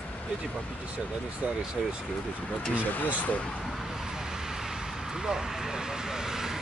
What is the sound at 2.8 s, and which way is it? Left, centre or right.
Speech, left.